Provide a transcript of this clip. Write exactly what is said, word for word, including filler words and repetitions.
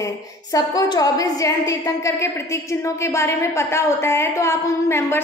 सबको चौबीस जैन तीर्थंकर के प्रतीक चिन्हों के बारे में पता होता है, तो आप उन मेंबर्स।